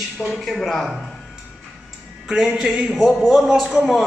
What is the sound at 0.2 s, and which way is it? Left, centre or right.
Speech, left.